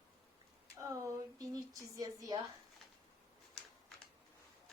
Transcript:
Oo, 1300 yazıyor.